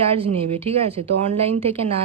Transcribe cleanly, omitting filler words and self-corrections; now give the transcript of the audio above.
Charge নেবে, ঠিক আছে? তো অনলাইন থেকে না।